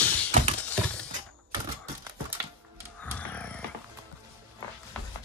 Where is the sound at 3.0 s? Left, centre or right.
Centre.